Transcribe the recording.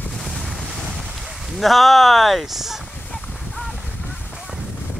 Nice.